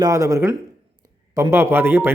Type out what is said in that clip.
இல்லாதவர்கள் பம்பா பாதையை.